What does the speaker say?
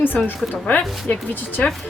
Są już gotowe, jak widzicie.